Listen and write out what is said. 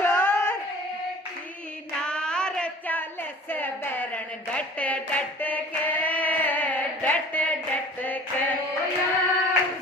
की नार चाले से बैरण डट डट के, डट डट के।